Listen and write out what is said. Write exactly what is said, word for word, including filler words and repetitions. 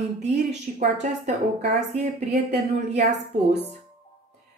Amintiri și cu această ocazie prietenul i-a spus.